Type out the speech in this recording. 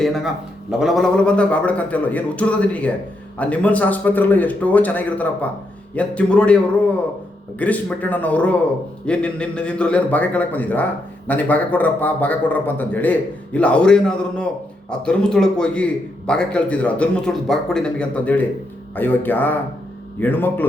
ಏನಂಗ ಲವ ಲವ ಲವ ಲವ ಅಂತ ಬಾಬಡ್ಕಂತೆಲ್ಲ ಏನು ಹುಚ್ಚುಡ್ದದ ನಿನಗೆ? ಆ ನಿಮ್ಮನ್ಸ್ ಆಸ್ಪತ್ರೆಲ್ಲ ಎಷ್ಟೋ ಚೆನ್ನಾಗಿರ್ತಾರಪ್ಪ. ಏನು ತಿಮರೋಡಿ ಅವರು, ಗಿರೀಶ್ ಮೆಟ್ಟಣ್ಣನವರು ಏನು ನಿಂದ್ರಲ್ಲಿ ಏನು ಭಾಗ ಕೇಳಕ್ಕೆ ಬಂದಿದ್ರಾ? ನನಗೆ ಭಾಗ ಕೊಡ್ರಪ್ಪ, ಭಾಗ ಕೊಡ್ರಪ್ಪ ಅಂತಂದೇಳಿ? ಇಲ್ಲ, ಅವರೇನಾದ್ರೂ ಆ ಧರ್ಮಸ್ಥಳಕ್ಕೆ ಹೋಗಿ ಭಾಗ ಕೇಳ್ತಿದ್ರು, ಆ ಧರ್ಮಸ್ಥಳದ ಭಾಗ ಕೊಡಿ ನಮಗೆ ಅಂತಂದೇಳಿ. ಅಯೋಗ್ಯ ಹೆಣ್ಮಕ್ಳು.